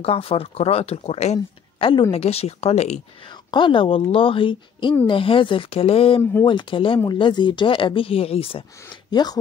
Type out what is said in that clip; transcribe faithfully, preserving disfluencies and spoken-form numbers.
جعفر قراءة القرآن؟ قال له النجاشي قال إيه؟ قال والله إن هذا الكلام هو الكلام الذي جاء به عيسى، يخرج.